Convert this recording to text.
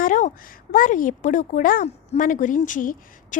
వారు ఎప్పుడూ కూడా మన గురించి.